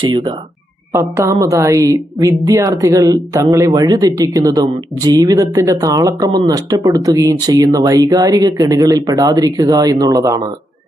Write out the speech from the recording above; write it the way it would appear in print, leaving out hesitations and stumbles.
ചെയ്യുക. പത്താമതായി, വിദ്യാർത്ഥികൾ തങ്ങളെ വഴിതെറ്റിക്കുന്നതും ജീവിതത്തിന്റെ താളക്രമം നഷ്ടപ്പെടുത്തുകയും ചെയ്യുന്ന വൈകാരിക കെണികളിൽ പെടാതിരിക്കുക എന്നുള്ളതാണ്.